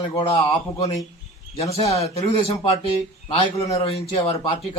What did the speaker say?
కూడా ఆపుకొని తెలుగుదేశం పార్టీ నాయకులు నిర్వహించే వారి పార్టీ.